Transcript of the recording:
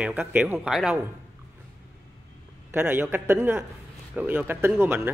Các kiểu không phải đâu. Cái này do cách tính á, do cách tính của mình á.